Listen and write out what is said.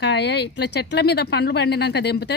కాయ ఇట్లా చెట్ల మీద పండ్లు పండినాక తెంపితే.